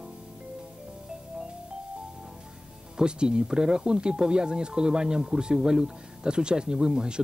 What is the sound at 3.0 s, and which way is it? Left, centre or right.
Speech, right.